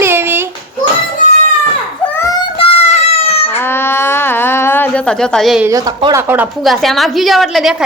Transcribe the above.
એવી. હા, જોતા જોતા જઈએ, જોતા કોડા કોડા ફુગા છે. આમ આઘી જાવ એટલે દેખાય.